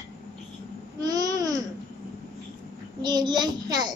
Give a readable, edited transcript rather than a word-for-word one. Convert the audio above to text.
Delicious.